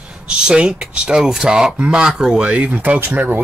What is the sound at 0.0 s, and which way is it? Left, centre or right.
Speech, centre.